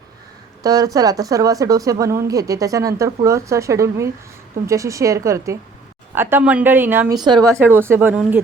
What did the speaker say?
तर चला, आता सर्व असे डोसे बनवून घेते, त्याच्यानंतर पुढचं शेड्यूल मी तुमच्याशी शेअर करते. आता मंडळी ना, मी सर्व असे डोसे बनवून घेते.